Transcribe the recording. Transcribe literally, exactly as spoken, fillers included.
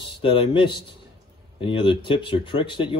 That I missed? Any other tips or tricks that you